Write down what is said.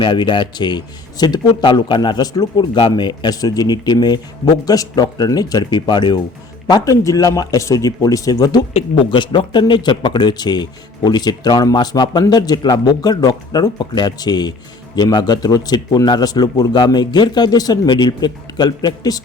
આવી રહ્યા છે. સિદ્ધપુર તાલુકાના રસલુપુર ગામે એસઓજીની ટીમે બોગસ ડોક્ટરને ઝડપી પાડ્યો. પાટણ જિલ્લામાં એસઓજી પોલીસે વધુ એક બોગસ ડોક્ટરને પકડ્યો છે. પોલીસે 3 માસમાં 15 જેટલા બોગસ ડોક્ટરો પકડ્યા છે, જેમાં ગતરોજ સિદ્ધપુરના રસલુપુર ગામે ગેરકાયદેસર મેડિકલ પ્રેક્ટિસ.